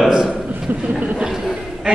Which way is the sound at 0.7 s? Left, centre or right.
Right.